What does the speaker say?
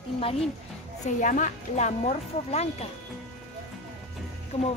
Marín. Se llama la Morfo Blanca. Como